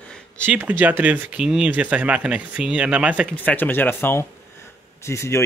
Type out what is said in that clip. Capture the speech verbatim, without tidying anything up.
Típico de A trezentos e quinze, essas máquinas assim, ainda mais aqui de sétima geração, de